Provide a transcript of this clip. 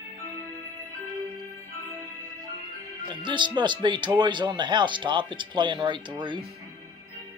And this must be Toys on the Housetop. It's playing right through.